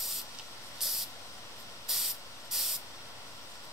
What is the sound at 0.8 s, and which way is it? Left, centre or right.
Vehicle, centre.